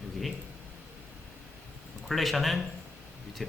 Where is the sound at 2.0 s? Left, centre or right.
Centre.